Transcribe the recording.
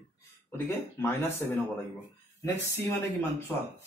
গতিকে -7 হ'ব লাগিব। নেক্সট চি মানে কিমান চোৱা।